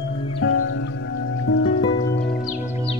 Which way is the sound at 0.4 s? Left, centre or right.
Left.